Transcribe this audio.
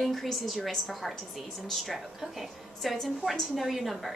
Increases your risk for heart disease and stroke. Okay. So it's important to know your numbers.